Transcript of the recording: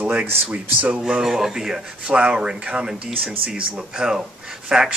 Leg sweep so low I'll be a flower in common decency's lapel. Fact.